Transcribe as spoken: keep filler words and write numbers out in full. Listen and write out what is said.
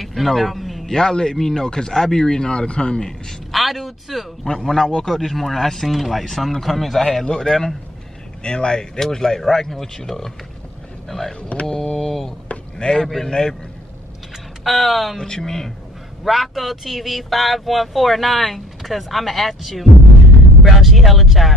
No, y'all let me know, cause I be reading all the comments. I do too. When, when I woke up this morning, I seen like some of the comments. I had looked at them, and like they was like rocking with you though, and like, ooh, neighbor, really. Neighbor. Um, what you mean? Rocco T V five one four nine, cause I'ma at you, bro. She hella chop.